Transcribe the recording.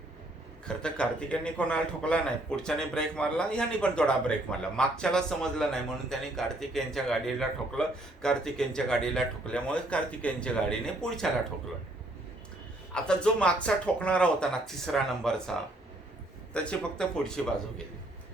खरं तर कार्तिकेयांनी कोणाला ठोकला नाही, पुढच्याने ब्रेक मारला, ह्यांनी पण थोडा ब्रेक मारला. मागच्याला समजलं नाही म्हणून त्यांनी कार्तिकेयांच्या गाडीला ठोकलं. कार्तिकेयांच्या गाडीला ठोकल्यामुळे कार्तिकेयांच्या गाडीने पुढच्याला ठोकलं. आता जो मागचा ठोकणारा होता ना तिसरा नंबरचा, त्याची फक्त पुढची बाजू गेली.